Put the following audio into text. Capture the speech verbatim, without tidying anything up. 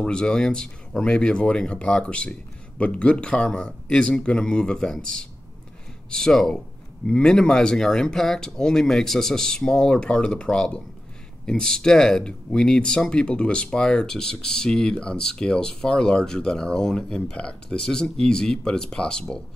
Resilience or maybe avoiding hypocrisy, but good karma isn't going to move events. So, minimizing our impact only makes us a smaller part of the problem. Instead, we need some people to aspire to succeed on scales far larger than our own impact. This isn't easy, but it's possible.